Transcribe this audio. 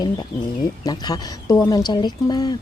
แบบนี้นะคะ ตัวมันจะเล็กมาก